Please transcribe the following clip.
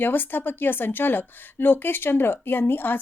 व्यवस्थापकीय संचालक लोकेश चंद्र यांनी आज.